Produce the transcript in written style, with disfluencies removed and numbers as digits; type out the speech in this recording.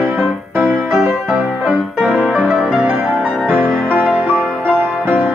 (no speech)